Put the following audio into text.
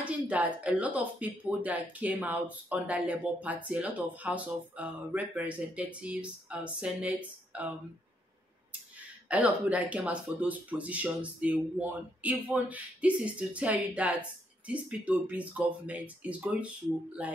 Imagine that a lot of people that came out under Labour Party, a lot of House of Representatives, Senate, a lot of people that came out for those positions, they won. Even this is to tell you that this Peter Obi's government is going to